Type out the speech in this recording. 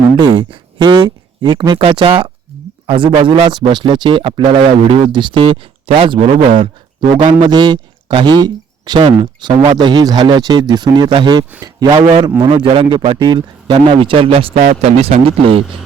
मुंडे हे एकमेकाच्या आजूबाजूलाच बसल्याचे आपल्याला या व्हिडिओत दिसते. त्याचबरोबर दोघांमध्ये काही क्षण संवादही झाल्याचे दिसून येत आहे. यावर मनोज जरांगे पाटील यांना विचारले असता त्यांनी सांगितले.